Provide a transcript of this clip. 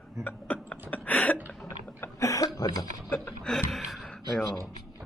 我操！哎呦。